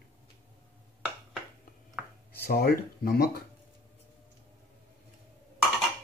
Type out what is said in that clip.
Salt, नमक।